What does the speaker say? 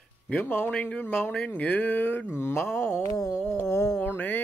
Good morning, good morning, good morning.